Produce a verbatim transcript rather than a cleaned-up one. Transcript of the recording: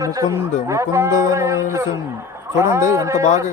ముకుంద్ ముకుంద చూడండి ఎంత బాగా.